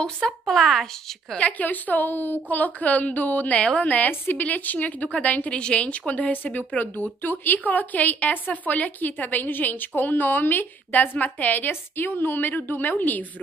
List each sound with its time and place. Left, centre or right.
0.0 s speech: centre
1.3 s a woman's voice: left